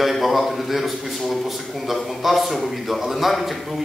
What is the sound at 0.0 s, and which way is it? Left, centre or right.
A man's voice, centre.